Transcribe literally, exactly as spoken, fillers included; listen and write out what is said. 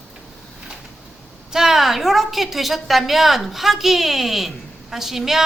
자, 요렇게 되셨다면 확인 하시면.